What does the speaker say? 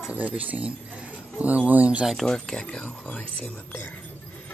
I've ever seen. A little Williamsi dwarf gecko. Oh, I see him up there.